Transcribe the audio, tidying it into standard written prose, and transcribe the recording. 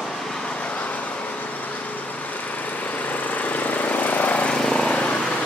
(no speech)